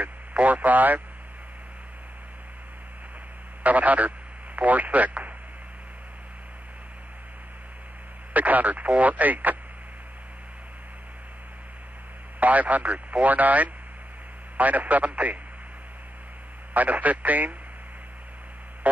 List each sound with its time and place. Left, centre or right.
0.0 s speech: right
3.6 s speech: right
8.3 s speech: right
12.4 s speech: right
16.7 s speech: right